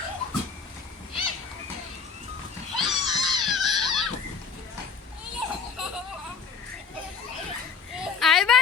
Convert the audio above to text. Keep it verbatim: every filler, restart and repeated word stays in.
Ayberk.